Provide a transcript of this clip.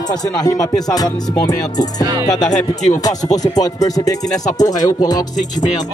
Fazendo a rima pesada nesse momento. Cada rap que eu faço, você pode perceber que nessa porra eu coloco sentimento.